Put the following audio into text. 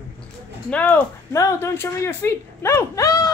No, no, don't show me your feet. No, no!